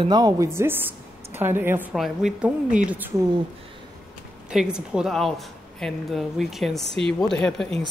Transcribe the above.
Now with this kind of airfryer, we don't need to take the pot out, and we can see what happened.